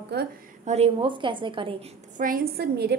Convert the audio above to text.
Remove कैसे करें। तो फ्रेंड्स, मेरे